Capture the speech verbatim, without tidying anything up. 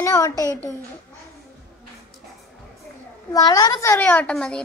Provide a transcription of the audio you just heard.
ഓട്ടയിട്ട് വളരെ ചെറിയ ഓട്ടം മതി.